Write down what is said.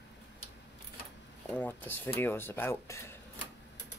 What this video is about.